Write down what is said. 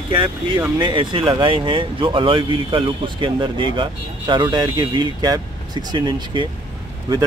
Cap ही हमने ऐसे लगाए हैं जो अलॉय व्हील का लुक उसके अंदर देगा। चारों टायर के wheel cap 16 inch के विद।